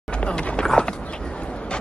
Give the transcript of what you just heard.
Oh Gott.